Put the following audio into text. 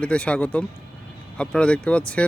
স্বাগতম। আপনারা দেখতে পাচ্ছেন।